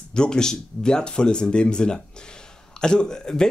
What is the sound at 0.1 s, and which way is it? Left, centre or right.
Speech, centre.